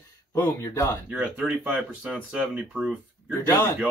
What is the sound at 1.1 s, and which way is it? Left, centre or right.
Speech, centre.